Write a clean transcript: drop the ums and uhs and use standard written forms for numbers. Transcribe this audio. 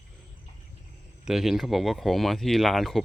แต่เห็นเขาบอกว่าของมาที่ร้านครบ